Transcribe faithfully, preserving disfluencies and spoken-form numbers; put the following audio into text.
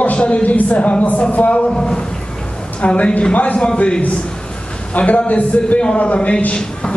Gostaria de encerrar nossa fala, além de mais uma vez agradecer penhoradamente.